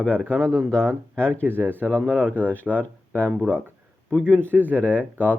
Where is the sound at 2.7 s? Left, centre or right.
Left.